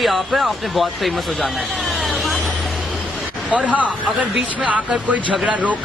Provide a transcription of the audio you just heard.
यहाँ पे आपने बहुत फेमस हो जाना है। और हाँ, अगर बीच में आकर कोई झगड़ा रोक।